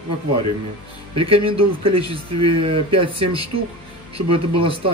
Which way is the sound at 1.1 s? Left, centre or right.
Centre.